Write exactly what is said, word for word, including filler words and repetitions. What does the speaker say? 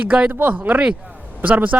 Tiga itu, wah, ngeri. Besar-besar.